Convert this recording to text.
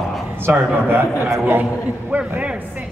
Sorry about that. I will. We're very sick.